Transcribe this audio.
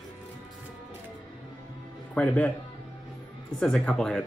Quite a bit. This has a couple hits.